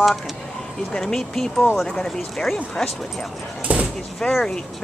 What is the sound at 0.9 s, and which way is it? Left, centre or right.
Speech, centre.